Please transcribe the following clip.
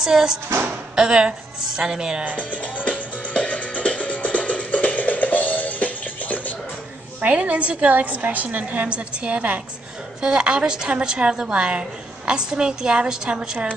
Celsius over centimeter. Write an integral expression in terms of T of x for the average temperature of the wire. Estimate the average temperature of